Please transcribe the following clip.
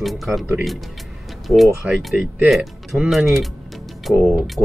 ンカントリーを履いていて、そんなにこう、